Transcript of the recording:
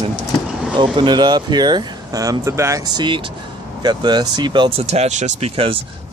And open it up here. The back seat, got the seat belts attached just because